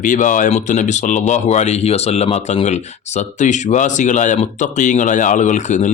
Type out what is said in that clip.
ഹബീബായ മുത്തുനബി സല്ലല്ലാഹു അലൈഹി വസല്ലമ തങ്ങൾ സത്യവിശ്വാസികളായ മുത്തഖീങ്ങളായ ആളുകൾക്ക്.